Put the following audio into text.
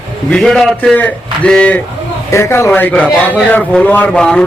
বিষয়টা হচ্ছে যে একা লড়াই করা, 5000 ফলোয়ার বানানোর।